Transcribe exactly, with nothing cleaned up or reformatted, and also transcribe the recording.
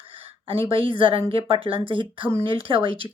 आणि बाई, जरांगे पाटलांचं ही थंबनेल ठेवायची.